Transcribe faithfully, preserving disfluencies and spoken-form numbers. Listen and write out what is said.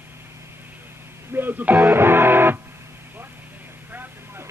Rise.